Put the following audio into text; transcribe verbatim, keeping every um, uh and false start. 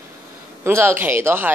咁就期都係。